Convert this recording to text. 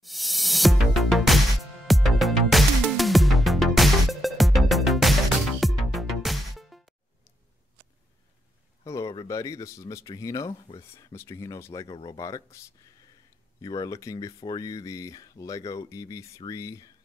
Hello everybody, this is Mr. Hino with Mr. Hino's LEGO Robotics. You are looking before you the LEGO EV3